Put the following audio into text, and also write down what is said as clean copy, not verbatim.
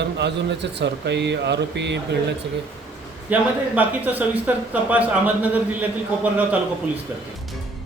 अजून याच्यात सर काही आरोपी मिळण्याचं काही? यामध्ये बाकीचा सविस्तर तपास अहमदनगर जिल्ह्यातील कोपरगाव तालुका पोलीस करते.